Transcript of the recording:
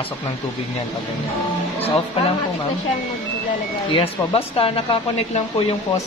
Pasok ng tubig niyan pag ganyan. So off pa lang po, ma'am. Na siyang maglalagay. Yes po, basta nakakonect lang po yung faucet.